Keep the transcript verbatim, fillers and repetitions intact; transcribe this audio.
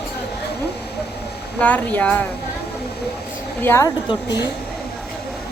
ம், விளாட்றியா? இது யாரோட தொட்டி?